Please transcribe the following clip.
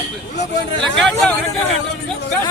இதுல கேட்டா.